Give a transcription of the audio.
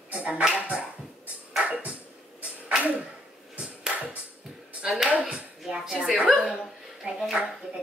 'Cause I'm out of breath. I know. Yeah, she said, woo. Pregnant.